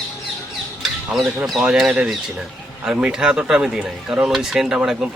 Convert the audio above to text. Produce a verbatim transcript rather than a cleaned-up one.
আমাদের এখানে পাওয়া যায় না, এটা দিচ্ছি না। আর মিঠা আতরটা আমি দিই নাই, কারণ ওই সেন্ট আমার একদম।